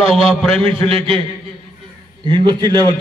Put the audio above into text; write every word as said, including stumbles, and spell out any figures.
हुआ प्राइमरी से लेके यूनिवर्सिटी लेवल।